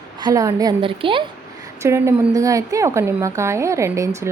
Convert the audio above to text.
Hello అండి అందరికీ. చూడండి, ముందుగా అయితే ఒక నిమ్మకాయ, 2 ఇంచుల.